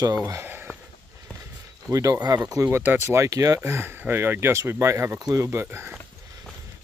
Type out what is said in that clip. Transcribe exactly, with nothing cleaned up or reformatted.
So we don't have a clue what that's like yet. I, I guess we might have a clue, but